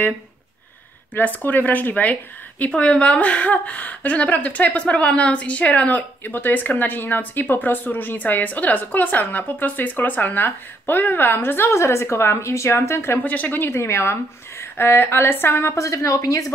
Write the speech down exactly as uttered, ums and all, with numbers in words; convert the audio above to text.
Dla skóry wrażliwej. I powiem Wam, że naprawdę wczoraj posmarowałam na noc i dzisiaj rano, bo to jest krem na dzień i noc i po prostu różnica jest od razu kolosalna, po prostu jest kolosalna. Powiem Wam, że znowu zaryzykowałam i wzięłam ten krem, chociaż ja go nigdy nie miałam, ale same ma pozytywne opinie.